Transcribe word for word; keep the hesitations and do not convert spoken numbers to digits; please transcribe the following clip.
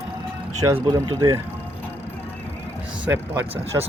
Зараз будемо туди сипатися. Зараз.